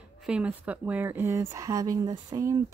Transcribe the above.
Famous Footwear is having the same